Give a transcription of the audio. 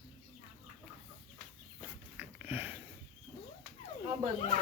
มาเบิ่ง